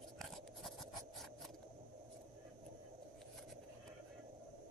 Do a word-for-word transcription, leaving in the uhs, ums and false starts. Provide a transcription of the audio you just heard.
(no speech)